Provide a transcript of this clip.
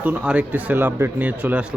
নতুন আরেকটি sell update নিয়ে চলে আসলাম।